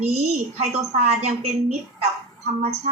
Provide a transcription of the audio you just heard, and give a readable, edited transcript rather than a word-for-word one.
นี้ไคโตซานยังเป็นมิตรกับธรรมช